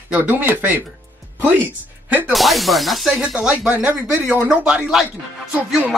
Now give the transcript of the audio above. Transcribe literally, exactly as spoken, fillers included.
Yo, do me a favor. Please, hit the like button. I say hit the like button every video and nobody liking it. So if you don't like